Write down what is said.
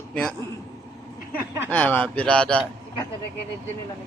Niya. Ay, mga birada. Sikat na kini nila.